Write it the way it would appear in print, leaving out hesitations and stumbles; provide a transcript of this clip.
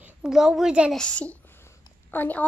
Lower than a C. On